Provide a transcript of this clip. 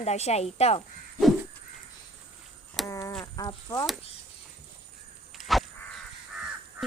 സന്തോഷമായി കേട്ടോ. അപ്പോൾ.